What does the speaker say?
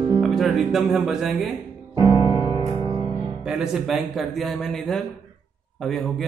अभी थोड़ा रिदम में हम बजाएंगे। पहले से बैंक कर दिया है मैंने इधर, अभी हो गया।